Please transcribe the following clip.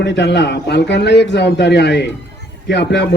त्यांना पालकांना एक जबाबदारी आहे की आपल्या.